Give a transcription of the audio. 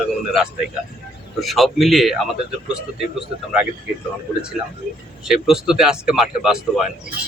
রাস্তায় কাজ। তো সব মিলিয়ে আমাদের যে প্রস্তুতি, এই প্রস্তুতি আমরা আগে থেকে গ্রহণ করেছিলাম, সেই প্রস্তুতি আজকে মাঠে বাস্তবায়ন হচ্ছে।